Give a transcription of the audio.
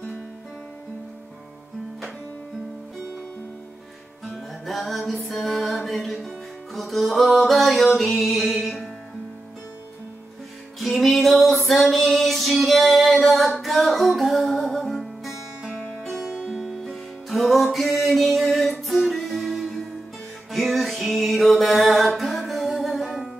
今慰める言葉より君の寂しげな顔が遠くに映る夕日の中で。